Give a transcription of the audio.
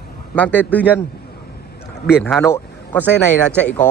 Mang tên tư nhân, biển Hà Nội. Con xe này là chạy có.